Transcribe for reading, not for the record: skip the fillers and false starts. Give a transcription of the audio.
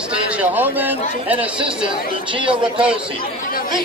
Anastasia Homan and assistant Lucia Rakosi.